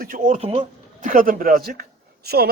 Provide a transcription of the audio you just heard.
Hortumu tıkadım birazcık. Sonra